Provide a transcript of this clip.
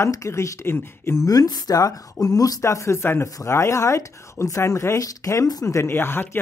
Landgericht in Münster und muss dafür seine Freiheit und sein Recht kämpfen, denn er hat ja